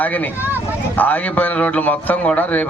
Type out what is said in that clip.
ఆగిపోయిన రోడ్లు మొత్తం కూడా రేపు.